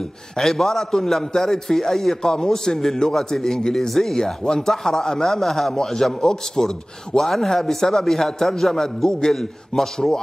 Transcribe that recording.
عبارة لم ترد في أي قاموس للغة الإنجليزية، وانتحر أمامها معجم أكسفورد، وأنهى بسببها ترجمة جوجل مشروع.